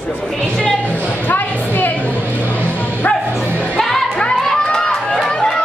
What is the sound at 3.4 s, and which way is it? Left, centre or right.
Music, right.